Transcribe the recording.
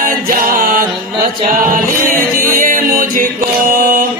सज्जाद बचा लीजिए मुझको।